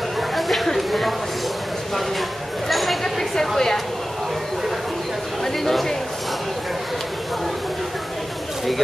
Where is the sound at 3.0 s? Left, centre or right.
Centre.